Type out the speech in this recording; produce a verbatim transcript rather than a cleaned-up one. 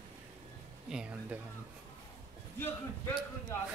And um,